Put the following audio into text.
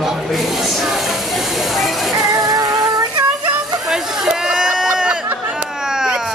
Push it.